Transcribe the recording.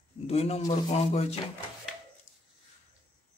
2 number କ'ଣ କହିଛି?